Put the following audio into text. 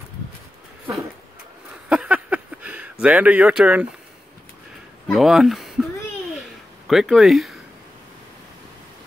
Xander, your turn. Go on. Quickly.